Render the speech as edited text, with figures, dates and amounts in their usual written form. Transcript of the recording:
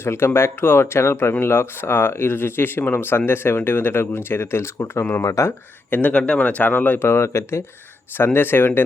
Welcome back to our channel Praveen vlogs. ఈరోజు వచ్చేసి మనం సంధ్య 71 థియేటర్ గురించి అయితే తెలుసుకుంటున్నాం అనమాట. ఎందుకంటే మన ఛానల్లో ఇప్పటివరకు అయితే సంధ్య 17.